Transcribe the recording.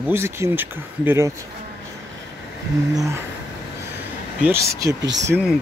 Арбузики Иночка берет. Да. Персики, апельсины.